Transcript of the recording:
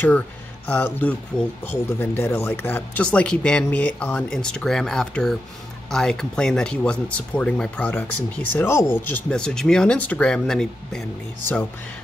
Sure, Luke will hold a vendetta like that. Just like he banned me on Instagram after I complained that he wasn't supporting my products, and he said, oh, well, just message me on Instagram, and then he banned me. So